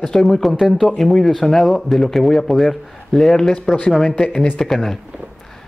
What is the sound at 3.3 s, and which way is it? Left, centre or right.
Speech, left.